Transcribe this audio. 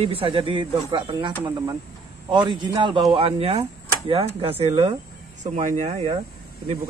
Ini bisa jadi dongkrak tengah teman-teman. Original bawaannya ya, Gazelle semuanya ya. Ini bukan.